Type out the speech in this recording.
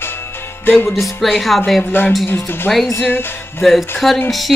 They will display how they have learned to use the razor, the cutting sheet.